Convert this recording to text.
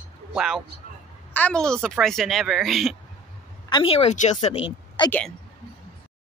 Wow. I'm a little surprised than ever. I'm here with Jocelyn again.